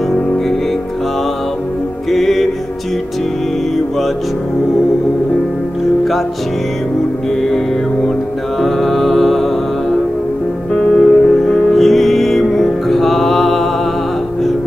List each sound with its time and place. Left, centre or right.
2.0 s music: centre
7.4 s music: centre
10.7 s music: centre
11.7 s music: centre